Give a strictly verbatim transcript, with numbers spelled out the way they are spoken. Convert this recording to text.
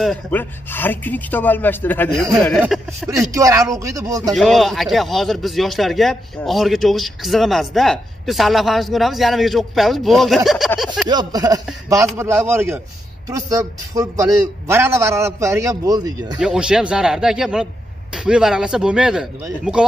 Bular har kuni kitob almashtiradi bular. Bir ikki varaqni o'qiydi, bo'ldi. Yo'q, aka, hozir biz yoshlarga oxirigacha o'qish qiziq emasda. Biz sarlavhamizni ko'ramiz, yarmigacha o'qib qo'yamiz, bo'ldi. Yo'q, ba'zi birlar bor ekan. Просто qilib haligi varaqlab varaqlab qo'yar ekan, bo'ldi ekan. Yo'q, o'sha ham zararda aka, buni puli varaqlasa bo'lmaydi. Nimaga? Muqova.